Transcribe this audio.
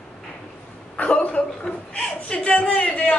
是真的是这样。